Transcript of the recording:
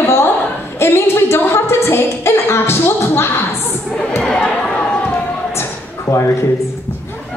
Of all, it means we don't have to take an actual class. Choir kids.